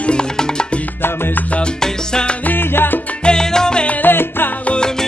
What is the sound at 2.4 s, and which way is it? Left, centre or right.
Salsa music, left.